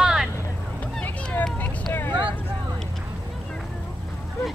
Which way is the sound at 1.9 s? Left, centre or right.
Left.